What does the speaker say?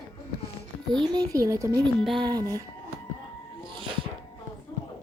เฮ้ยไม่สิเราจะไม่เป็นบ้านะ